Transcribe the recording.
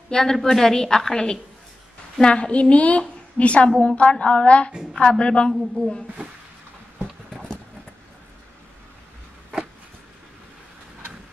yang terbuat dari akrilik. Nah, ini disambungkan oleh kabel penghubung.